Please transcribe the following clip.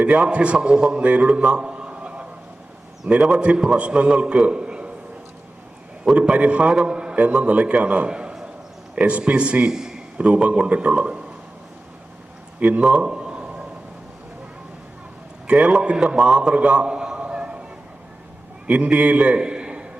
വിദ്യാർത്ഥി സമൂഹം നേരിടുന്ന നിരവധി പ്രശ്നങ്ങൾക്ക് ഒരു പരിഹാരം എന്ന നിലയ്ക്കാണ് SPC രൂപം കൊണ്ടിട്ടുള്ളത്. ഇന്ന് കേരളത്തിന്റെ മാതൃക ഇന്ത്യയിലെ